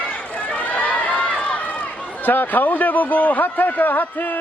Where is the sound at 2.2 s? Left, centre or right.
Left.